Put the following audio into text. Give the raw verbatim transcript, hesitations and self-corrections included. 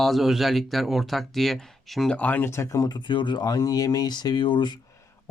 Bazı özellikler ortak diye şimdi aynı takımı tutuyoruz, aynı yemeği seviyoruz.